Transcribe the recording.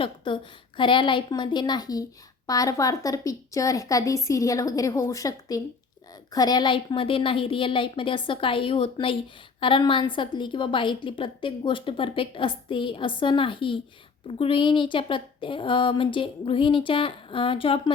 शकतं, खऱ्या लाईफमध्ये नाही. फार फार तर पिक्चर, एखादी सिरियल वगैरे होऊ शकते, खऱ्या लाईफमध्ये नाही. रिअल लाईफमध्ये असं काही होत नाही, कारण माणसातली किंवा बाईतली प्रत्येक गोष्ट परफेक्ट असते असं नाही. गृहिणीच्या म्हणजे गृहिणीच्या जॉबमध्ये.